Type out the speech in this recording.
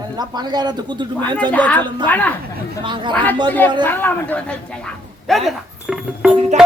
எல்லாம் பணக்காரத்தை குத்துட்டுமே சந்தோஷம். பணம். நாங்க 50 பணத்திலே பரலாம் என்று வந்தாச்சா? அதுக்கு தான்.